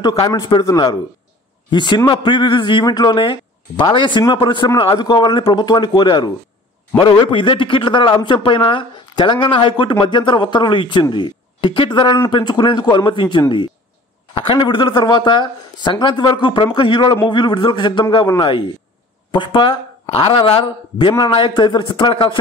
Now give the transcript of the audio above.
అంటూ కామెంట్స్ పెడుతున్నారు. ఈ cinema pre release ఈవెంట్లోనే Balayya cinema పరిశ్రమను ఆదుకోవాలని ప్రభుత్వాన్ని కోరారు. మరోవైపు ఇదే టికెట్ల ధరల అంశంపైన తెలంగాణ హైకోర్టు మధ్యంతర ఉత్తర్వులు ఇచ్చింది. టికెట్ ధరలను పెంచుకునేందుకు అనుమతించింది. అఖండ విడుదల తర్వాత సంక్రాంతి వరకు ప్రముఖ హీరోల మూవీలు విడుదలకు సిద్ధంగా ఉన్నాయి. పుష్ప, ఆర్ఆర్ఆర్, భీమ్లా నాయక్ తదితర చిత్రాల కలెక్షన్.